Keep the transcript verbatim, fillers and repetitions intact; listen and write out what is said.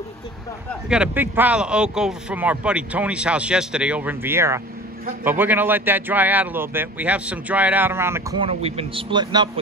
We got a big pile of oak over from our buddy Tony's house yesterday over in Viera. But we're gonna let that dry out a little bit. We have some dried out around the corner we've been splitting up with.